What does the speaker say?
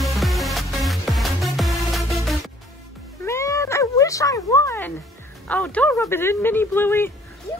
Man, I wish I won. Oh, don't rub it in, Mini Bluey. You